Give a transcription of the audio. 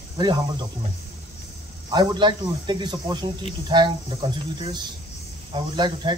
Very humble document. I would like to take this opportunity to thank the contributors. I would like to thank